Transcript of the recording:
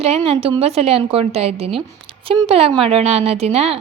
ಅಂದರೆ ನಾನು ತುಂಬ ಸಲ ಅಂದ್ಕೊಳ್ತಾ ಇದ್ದೀನಿ, ಸಿಂಪಲಾಗಿ ಮಾಡೋಣ ಅನ್ನೋ ದಿನ.